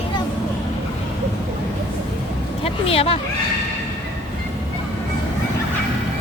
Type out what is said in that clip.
แคทเมียป่ะ?